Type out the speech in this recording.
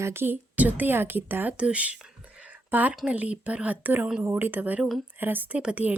ಜೊತೆಯಾಗಿದ್ದ ದುಷ್. ಪಾರ್ಕ್ನಲ್ಲಿ ಇಬ್ಬರು 10 ರೌಂಡ್ ಓಡಿದವರು ರಸ್ತೆ ಬದಿ.